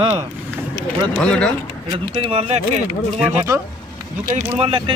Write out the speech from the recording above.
হ্যাঁ, ভালো এটা? এটা 2 কেজি মারলে 1 কেজি গুড় মারলে। কত? 2 কেজি গুড় মারলে 1 কেজি।